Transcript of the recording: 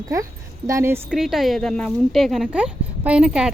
దాని ఎక్స్క్రీటా ఏదన్నా ఉంటే కనుక పైన.